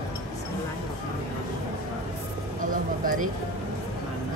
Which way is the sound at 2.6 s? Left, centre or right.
Right.